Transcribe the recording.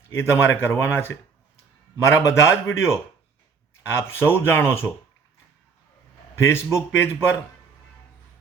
એ તમારે કરવાના છે. મારા બધા જ વિડીયો આપ સૌ જાણો છો, ફેસબુક પેજ પર.